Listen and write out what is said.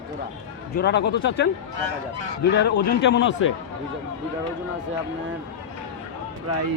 জোড়াটা কত চাচ্ছেন? 7,000। দুইটার ওজন কেমন আছে? দুইটার ওজন আছে আপনার প্রায়।